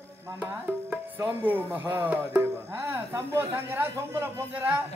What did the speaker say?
மாமா. சம்பு மகாதேவா. சம்போ சங்கரா சொம்புல பொங்கரா.